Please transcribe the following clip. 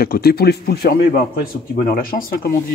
À côté, pour les poules fermées, ben après c'est au petit bonheur la chance, hein, comme on dit.